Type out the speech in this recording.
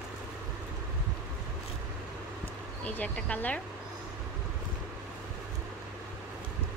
এই যে একটা কালার।